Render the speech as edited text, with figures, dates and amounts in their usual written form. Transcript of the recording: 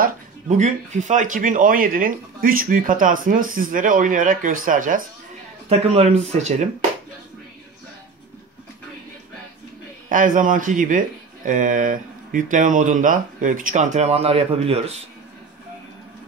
Bugün FIFA 2017'nin 3 büyük hatasını sizlere oynayarak göstereceğiz. Takımlarımızı seçelim. Her zamanki gibi yükleme modunda böyle küçük antrenmanlar yapabiliyoruz.